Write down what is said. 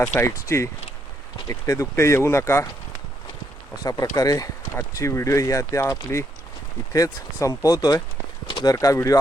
साईटची एकटे दुकटे येऊ नका. अशा प्रकारे आजची व्हिडिओ ही आता आपली इथेच संपवतोय. जर का व्हिडिओ.